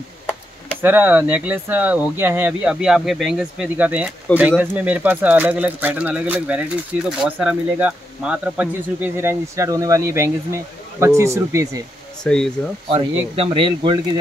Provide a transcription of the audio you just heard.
Sir necklace हो गया है अभी। अभी आपके बैंगल्स पे दिखाते हैं। बैंगल्स में मेरे पास अलग अलग पैटर्न, अलग अलग वैरायटीज चाहिए तो बहुत सारा मिलेगा। मात्र 25 रुपये से रेंज स्टार्ट होने वाली है बैंगल्स में, 25 रुपये से। सही है सर। और एकदम रियल गोल्ड के।